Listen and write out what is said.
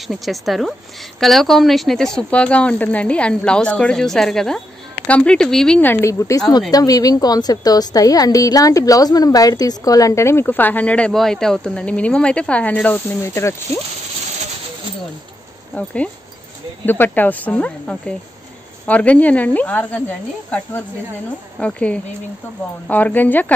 ఇచ్చేస్తారు. Colour combination అయితే super గా ఉంటుందండి. అండ్ బ్లౌజ్ కూడా చూసారు కదా, కంప్లీట్ వీవింగ్ అండి. బుటీస్ మొత్తం వీవింగ్ కాన్సెప్ట్ తో వస్తాయి. అండ్ ఇలాంటి బ్లౌజ్ మనం బయట తీసుకోవాలంటేనే మీకు 500 అబోవ్ అయితే అవుతుందండి. మినిమం అయితే 500 అవుతుంది మీటర్ వచ్చి. ఇదిగోండి. ఓకే, దుపట్టా వస్తుందా? ఓకే, ఆర్గంజానండి? ఆర్గంజా అండి, cut work design. Okay, weaving తో బాగుంది. ఆర్గంజా.